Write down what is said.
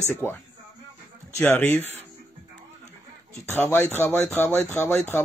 C'est quoi? Tu arrives, tu travailles, travailles, travailles, travailles, travailles.